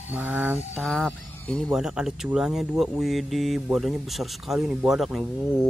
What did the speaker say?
Mantap. Ini badak ada culanya dua. Widih, badannya besar sekali nih badak nih.